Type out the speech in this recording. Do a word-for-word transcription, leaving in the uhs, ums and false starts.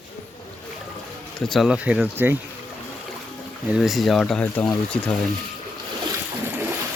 তো চলো ফেরত যাই, এর বেশি যাওয়াটা হয়তো আমার উচিত হবে না।